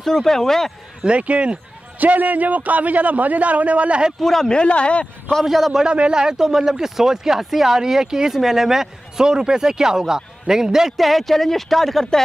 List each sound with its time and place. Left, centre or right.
0.0 s speech: centre
1.0 s speech: right
2.0 s a man's voice: right
4.2 s speech: centre
4.5 s speech: left
5.4 s speech: centre
5.9 s speech: right
11.0 s speech: centre